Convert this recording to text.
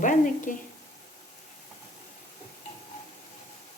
Веники.